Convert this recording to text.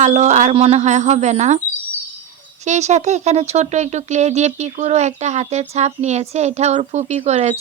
ভালো আর মনে হয় হবে না। সেই সাথে এখানে ছোট্ট একটু ক্লে দিয়ে পিকুরও একটা হাতের ছাপ নিয়েছে, এটা ওর ফুপি করেছে।